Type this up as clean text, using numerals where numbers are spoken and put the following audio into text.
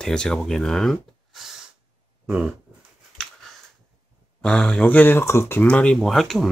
같아요. 제가 보기에는. 아, 여기에 대해서 그 긴 말이 뭐 할 게 없.